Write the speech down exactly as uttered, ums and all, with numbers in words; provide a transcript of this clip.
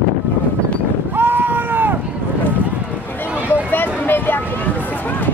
Harder! If it would go faster, maybe I could.